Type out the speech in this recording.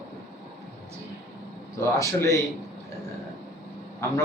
তো আসলেই আমরা।